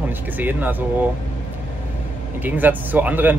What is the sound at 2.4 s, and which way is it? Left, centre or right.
Speech, centre.